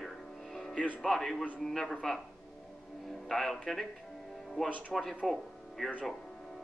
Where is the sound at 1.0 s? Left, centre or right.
Centre.